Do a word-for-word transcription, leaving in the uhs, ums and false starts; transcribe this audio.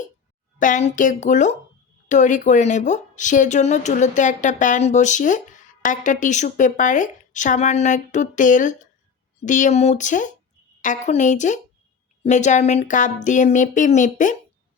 প্যানকেকগুলো তৈরি করে নেব। সেজন্য চুলোতে একটা প্যান বসিয়ে একটা টিস্যু পেপারে সামান্য একটু তেল দিয়ে মুছে এখন এই যে মেজারমেন্ট কাপ দিয়ে মেপে মেপে।